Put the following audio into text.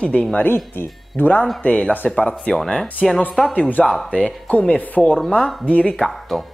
Dei mariti durante la separazione siano state usate come forma di ricatto.